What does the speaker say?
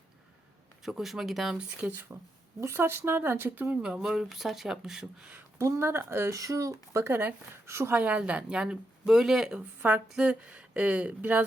Çok hoşuma giden bir skeç bu. Bu saç nereden çıktı bilmiyorum. Böyle bir saç yapmışım. Bunlar şu bakarak şu hayalden, yani böyle farklı biraz.